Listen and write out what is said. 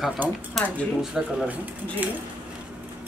दिखाता हूँ। हाँ। ये दूसरा कलर है जी।